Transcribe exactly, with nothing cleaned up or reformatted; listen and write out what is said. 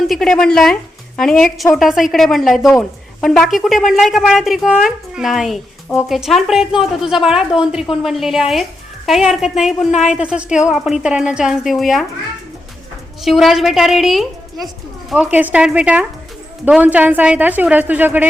तिकडे बनलाय आणि एक छोटासा इकडे बनलाय, दोन. पण बाकी कुठे बनलाय का बाळा त्रिकोण? नाही. ओके, छान प्रयत्न होता तुझा बाळा. दोन त्रिकोण बनलेले आहेत. काही हरकत नाही, पुन्हा आहे तसंच ठेव. आपण इतरांना चान्स देऊया. शिवराज बेटा, ready? Okay, start बेटा. दोन चान्स आहेत हा शिवराज तुझ्याकडे.